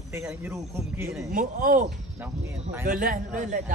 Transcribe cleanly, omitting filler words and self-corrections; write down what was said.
Tih djru khum gih anai. Mơ̆ ôh. Kơ lĕ, lĕ.